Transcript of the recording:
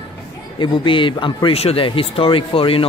It will be, I'm pretty sure, that historic for, you know,